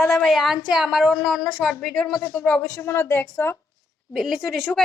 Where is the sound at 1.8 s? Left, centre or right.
Centre.